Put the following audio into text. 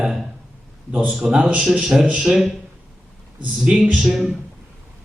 Doskonalszy, szerszy, z większym.